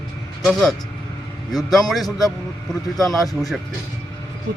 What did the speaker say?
तसंच युद्धामुळे सुद्धा पृथ्वीचा नाश होऊ शकते.